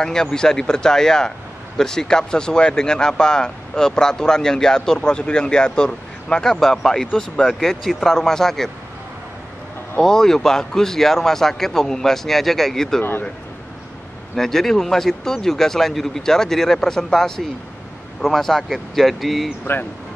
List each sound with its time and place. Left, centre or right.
0.0 s speech: centre
9.9 s speech: centre
14.3 s speech: centre
19.6 s speech: left